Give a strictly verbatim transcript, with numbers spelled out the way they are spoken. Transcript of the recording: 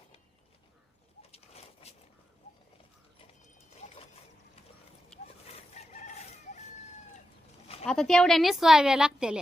आता तेवढ्या निसवाव्या लागतेल्या.